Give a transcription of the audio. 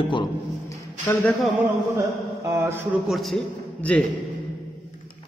করো। তাহলে দেখো, আমরা অঙ্কটা শুরু করছি যে।